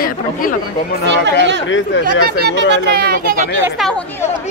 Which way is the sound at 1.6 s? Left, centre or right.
Left.